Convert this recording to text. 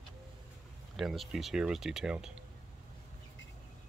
Again, this piece here was detailed.